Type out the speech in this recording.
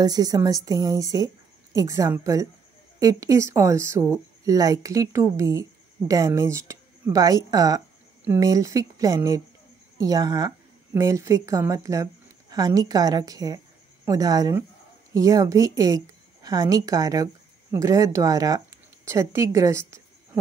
से समझते हैं इसे। Example, it is also likely to be damaged by a malefic planet. यहाँ मेलेफिक का मतलब हानिकारक है। उदाहरण, यह भी एक हानिकारक ग्रह द्वारा क्षतिग्रस्त।